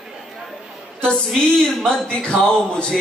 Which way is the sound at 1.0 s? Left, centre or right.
Centre.